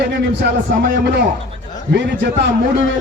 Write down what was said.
నిమిషాల సమయంలో వీరి జత 3000.